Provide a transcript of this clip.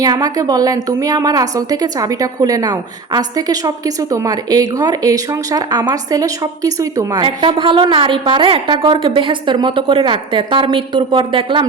আমাকে বললেন, তুমি আমার আসল থেকে চাবিটা খুলে নাও, আজ থেকে সবকিছু তোমার, এই ঘর, এই সংসার, আমার ছেলে, সবকিছুই তোমার। একটা ভালো নারী পারে একটা ঘরকে বেহেশতের মতো করে রাখতে। তার মৃত্যুর পর দেখলাম।